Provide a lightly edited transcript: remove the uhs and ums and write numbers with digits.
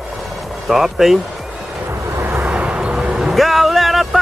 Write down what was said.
Top, hein? Galera, tá